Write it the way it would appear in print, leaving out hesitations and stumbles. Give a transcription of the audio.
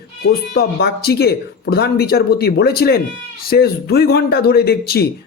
কৌস্তভ বাগচিকে প্রধান বিচারপতি বলেছিলেন, শেষ 2 ঘন্টা ধরে দেখছি।